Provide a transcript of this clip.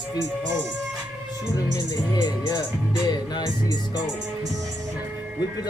Feet hold. Shoot him in the head, yeah, he dead. Now I see his skull. Whip it.